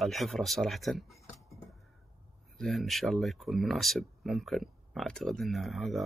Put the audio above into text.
الحفرة صراحة. زين، إن شاء الله يكون مناسب. ممكن أعتقد أن هذا.